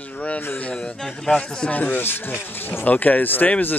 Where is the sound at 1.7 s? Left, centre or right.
Left.